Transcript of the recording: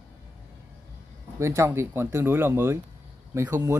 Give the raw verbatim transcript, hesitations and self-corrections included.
Bên trong thì còn tương đối là mới. Mình không muốn.